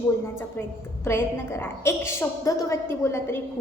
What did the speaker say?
बोलण्याचा प्रयत्न करा. एक शब्द तो व्यक्ती बोलला तरी खूप.